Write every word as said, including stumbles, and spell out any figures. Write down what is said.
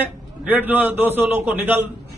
डेढ़ दो सौ लोग को निकाल।